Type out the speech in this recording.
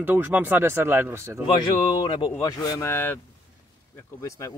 To už mám snad 10 let prostě. To uvažuju, nebo uvažujeme, jakoby jsme.